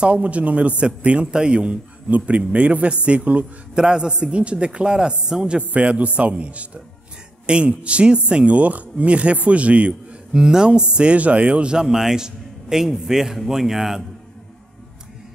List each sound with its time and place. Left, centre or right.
0.0 s speech: right
1.3 s a man's voice: right
2.0 s speech: right
3.7 s a man's voice: centre
5.6 s speech: right
7.4 s speech: right
10.3 s a man's voice: centre
11.8 s a man's voice: centre